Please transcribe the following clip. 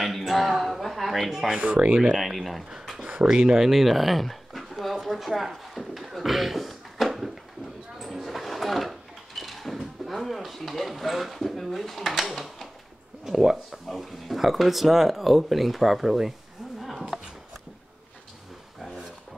99. What happened? Rangefinder Free 399. Free 99. Well, we're trapped with this. Oh. I don't know what she did, though. What did she do? What? How come it's not opening properly? I don't know.